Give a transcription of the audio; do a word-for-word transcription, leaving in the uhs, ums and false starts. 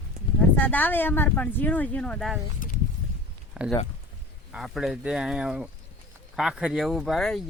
વરસાદ આવે અમારે પણ ઝીણો ઝીણો જ આવે છે. અચ્છા, આપણે તે અહીંયા ખાખરિયા ઊભા રહી.